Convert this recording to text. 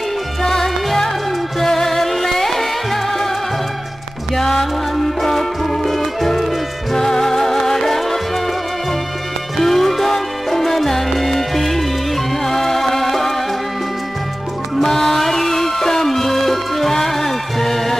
Insan yang terlena, jangan kau putus harapan, tugas menantikan. Mari sambutlah.